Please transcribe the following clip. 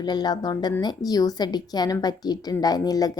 അതുകൊണ്ടൊന്ന് juice അടിക്കാനും പറ്റിയിട്ടുണ്ടായിരുന്നില്ല.